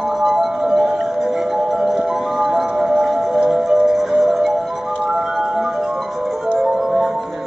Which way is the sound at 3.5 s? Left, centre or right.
Centre.